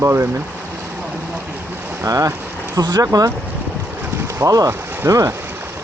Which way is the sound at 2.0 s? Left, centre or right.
Right.